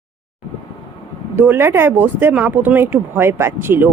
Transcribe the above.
দোলনাটায় বসতে মা প্রথমে একটু ভয় পাচ্ছিল।